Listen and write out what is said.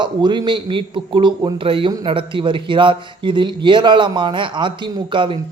உரிமை மீட்பு குழு ஒன்றையும் நடத்தி வருகிறார். இதில் ஏராளமான அதிமுகவின்.